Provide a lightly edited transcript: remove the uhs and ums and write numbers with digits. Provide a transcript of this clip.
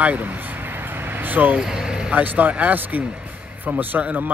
Items. So I start asking from a certain amount.